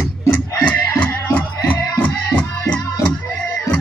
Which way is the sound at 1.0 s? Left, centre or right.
Left.